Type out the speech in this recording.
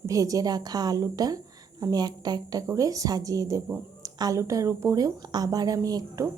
ভেজে রাখা আলুটা আমি একটা একটা করে সাজিয়ে দেব। আলুটার উপরেও আবার আমি একটু।